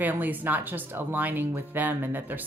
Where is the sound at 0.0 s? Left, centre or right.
Right.